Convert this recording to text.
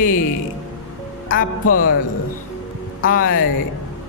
A, apple. I,